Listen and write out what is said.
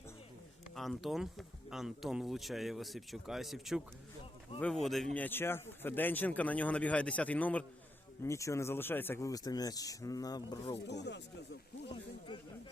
Антон. Антон влучає в Осипчука. Осипчук виводить м'яча. Феденченко, на нього набігає 10-й номер. Нічого не залишається, як вивести м'яч на бровку.